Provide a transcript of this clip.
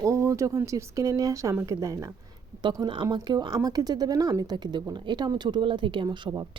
ও যখন চিপস কিনে নিয়ে আসে আমাকে দেয় না, তখন আমাকে যে দেবে না আমি তাকে দেবো না। এটা আমার ছোটোবেলা থেকে আমার স্বভাব।